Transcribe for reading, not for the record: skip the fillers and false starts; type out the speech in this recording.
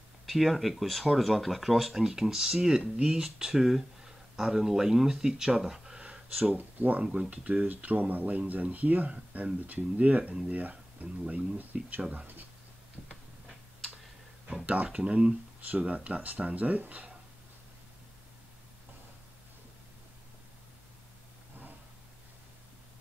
Here it goes horizontal across, and you can see that these two are in line with each other. So what I'm going to do is draw my lines in here, in between there and there, in line with each other. I'll darken in so that that stands out.